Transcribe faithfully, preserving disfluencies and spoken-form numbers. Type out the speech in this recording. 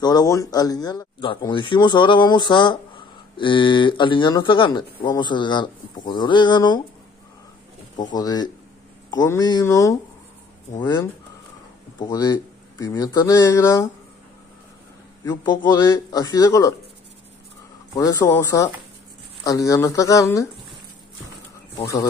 Ahora voy a alinearla. Ya, como dijimos, ahora vamos a eh, alinear nuestra carne. Vamos a agregar un poco de orégano, un poco de comino, como ven, un poco de pimienta negra y un poco de ají de color. Con eso vamos a alinear nuestra carne. Vamos a